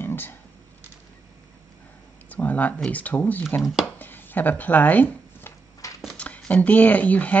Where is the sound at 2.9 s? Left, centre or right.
Left.